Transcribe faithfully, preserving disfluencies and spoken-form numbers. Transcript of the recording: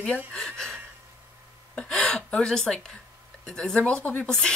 I was just like, is there multiple people singing?